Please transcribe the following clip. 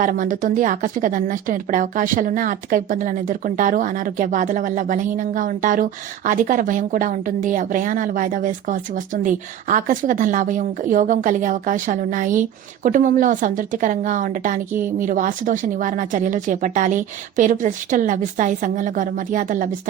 అందుతుంది. ఆకస్మిక ధన నష్టం ఏర్పడే అవకాశాలున్నాయి. ఆర్థిక ఇబ్బందులను ఎదుర్కొంటారు. అనారోగ్య బాధల వల్ల బలహీనంగా ఉంటారు. అధికార భయం కూడా ఉంటుంది. ప్రయాణాలు వాయిదా వేసుకోవాల్సి వస్తుంది. ఆకస్మిక ధన లాభ యోగం కలిగే అవకాశాలున్నాయి. కుటుంబంలో సంతృప్తికరంగా ఉండటానికి మీరు వాస్తుదోష నివారణ చర్యలు చేపట్టాలి. పేరు ప్రతిష్టలు లభిస్తాయి. సంఘంలో గౌరవ మర్యాదలు లభిస్తాయి.